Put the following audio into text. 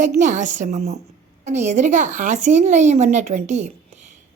ఆశ్రమము. తన ఎదురుగా ఆసీనులై ఉన్నటువంటి.